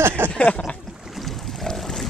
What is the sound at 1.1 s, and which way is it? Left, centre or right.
Boat, centre.